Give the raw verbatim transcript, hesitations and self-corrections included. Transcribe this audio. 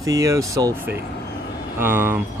Thiosulfate. Um,